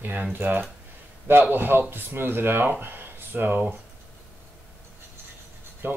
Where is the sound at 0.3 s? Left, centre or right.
Right.